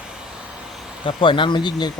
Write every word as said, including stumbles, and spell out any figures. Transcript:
ถ้าปล่อยนั้นมันยิ่ง